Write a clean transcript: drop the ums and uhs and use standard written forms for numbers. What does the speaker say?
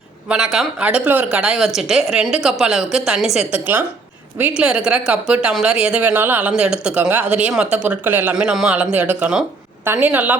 வணக்கம். அடுப்பில் ஒரு கடாய் வச்சுட்டு 2 கப் அளவுக்கு தண்ணி சேர்த்துக்கலாம். வீட்டில் இருக்கிற கப்பு, டம்ளர் எது வேணாலும் அளந்து எடுத்துக்கோங்க. அதுலேயே மற்ற பொருட்கள் எல்லாமே நம்ம அளந்து எடுக்கணும். தண்ணி நல்லா